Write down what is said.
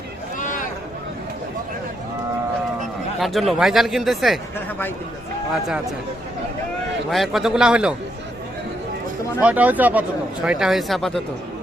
কার জন্য ভাইজান কিনতেছে? আচ্ছা আচ্ছা, ভাইয়ের কতগুলা হলো? ছয়টা হয়েছে আপাতত। ছয়টা হয়েছে আপাতত।